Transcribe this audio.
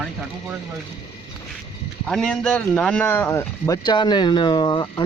પાણી છાંટવું પડે છે ભાઈ? આની અંદર નાના બચ્ચાને.